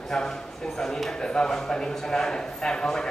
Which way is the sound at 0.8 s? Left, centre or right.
Centre.